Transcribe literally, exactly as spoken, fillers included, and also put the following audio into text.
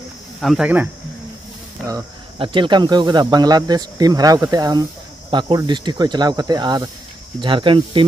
आम था ना? और चेद लेकाम अयकव केदा बांग्लादेश टीम हराव कते आम पाकुड़ डिस्ट्रिक्ट खो चलाव कते और झारखंड टीम।